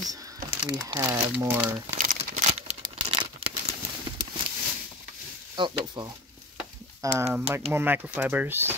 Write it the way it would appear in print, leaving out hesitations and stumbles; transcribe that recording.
We have more. Oh, don't fall. More microfibers.